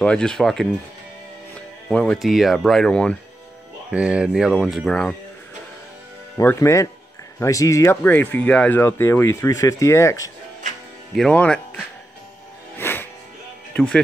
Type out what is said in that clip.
So I just fucking went with the brighter one, and the other one's the ground. Worked, man. Nice easy upgrade for you guys out there with your 350X. Get on it. 250.